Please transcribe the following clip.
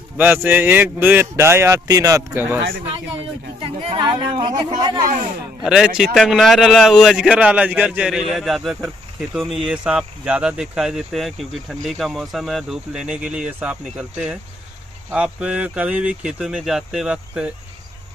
बस 1 2 2.5 हाथ 3 हाथ का बस। अरे चितंग ना रहा, वो अजगर रहा, अजगर जहरीला। ज़्यादातर खेतों में ये सांप ज़्यादा दिखाई देते हैं क्योंकि ठंडी का मौसम है, धूप लेने के लिए ये सांप निकलते हैं। आप कभी भी खेतों में जाते वक्त।